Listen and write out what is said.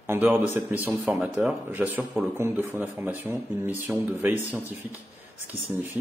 En dehors de cette mission de formateur, j'assure pour le compte de Fauna Formation une mission de veille scientifique, ce qui signifie